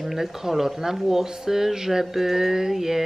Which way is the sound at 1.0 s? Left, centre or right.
Centre.